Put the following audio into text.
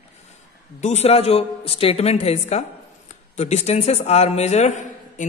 दूसरा जो स्टेटमेंट है इसका, तो distances are measured in